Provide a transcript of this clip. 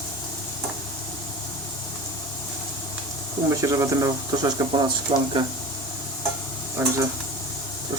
Tu myślę, że będę miał troszeczkę ponad szklankę. Także.